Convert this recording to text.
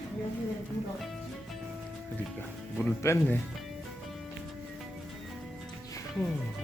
여기 왜 물 없지? 그러니까 물을 뺐네. 추워.